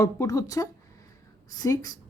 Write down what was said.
Output হচ্ছে 6।